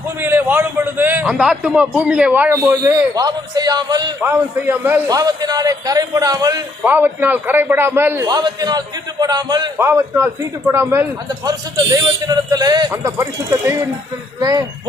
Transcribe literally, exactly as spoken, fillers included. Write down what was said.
பூமியிலே வாழும் பொழுது, அந்த ஆத்துமா பூமியிலே வாழும்போது, பாவம் செய்யாமல், பாவம் செய்யாமல், பாவத்தினாலே கரைபடாமல், பாவத்தினால் கரைபடாமல், பாவத்தினால் தீட்டுப்படாமல், பாவத்தினால் தீட்டுப்படாமல், அந்த பரிசுத்த தெய்வத்தினிடத்திலே அந்த பரிசுத்த தெய்வத்திலே.